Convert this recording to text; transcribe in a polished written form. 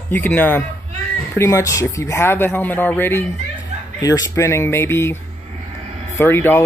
You can pretty much, if you have a helmet already, you're spending maybe $30.